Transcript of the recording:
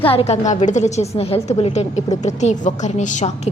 అధికారికంగా విడుదల చేసిన హెల్త్ బులెటిన్ ఇప్పుడు ప్రతి ఒక్కరిని షాక్.